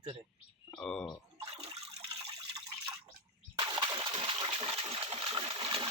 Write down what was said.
ও।